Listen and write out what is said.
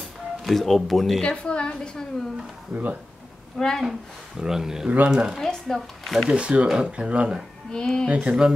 This all bony. Careful, ah, this one will What? Run. Run, yeah. Run ah. Yes, doc. Like that still can run ah. Yes. Then can run.